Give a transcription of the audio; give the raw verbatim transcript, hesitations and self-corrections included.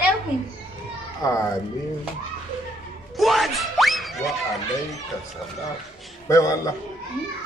Alaikum. Amin. What? Wa alaika salam. Baiwa Allah.